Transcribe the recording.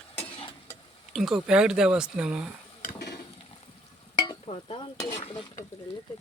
ఇంకొక ప్యాకెట్ తేవస్తుందేమో. పోతా ఉంటుంది అప్పుడప్పుడు.